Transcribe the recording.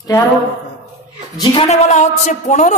13। যেখানে বলা হচ্ছে 15।